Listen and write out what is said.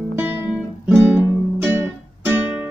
(no speech)